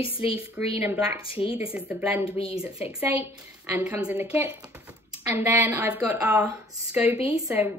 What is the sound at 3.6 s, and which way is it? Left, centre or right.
Speech, centre.